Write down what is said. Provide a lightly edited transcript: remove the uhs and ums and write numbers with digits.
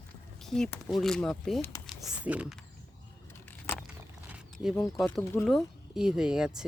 কি পরিমাপে সিম এবং কতগুলো হয়ে গেছে।